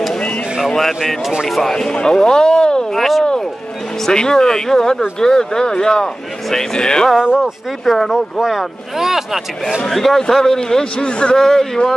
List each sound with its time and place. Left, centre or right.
0.7 s a man's voice: centre
2.9 s speech: centre
4.1 s a man's voice: centre
7.8 s speech: centre
9.8 s a man's voice: centre; by 11.3 s left
11.3 s a man's voice: centre